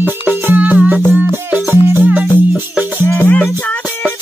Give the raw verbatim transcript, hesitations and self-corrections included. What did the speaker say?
मैया सबसे बड़ी है। सबे।